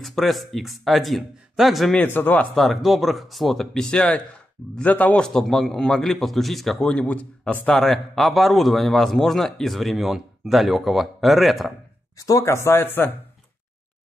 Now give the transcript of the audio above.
Express X1. Также имеются два старых добрых слота PCI для того, чтобы могли подключить какое-нибудь старое оборудование, возможно, из времен далекого ретро. Что касается